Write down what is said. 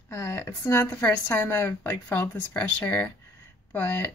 It's not the first time I've felt this pressure, but